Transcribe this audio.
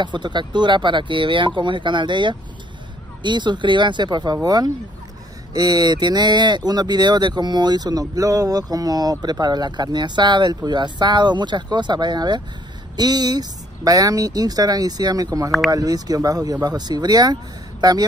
La fotocaptura para que vean cómo es el canal de ella. Y suscríbanse, por favor. Tiene unos videos de cómo hizo unos globos, cómo preparó la carne asada, el pollo asado, muchas cosas. Vayan a ver. Y vayan a mi Instagram y síganme como @luis_Cibrián. También.